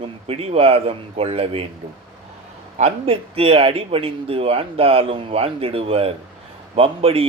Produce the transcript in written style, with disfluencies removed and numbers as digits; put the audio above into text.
பிடிவாதம் கொள்ள வேண்டும். அன்பிற்கு அடிபணிந்து வாழ்ந்தாலும் வாழ்ந்திடுவர். வம்படி.